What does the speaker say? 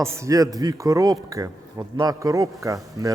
У нас є дві коробки. Одна коробка не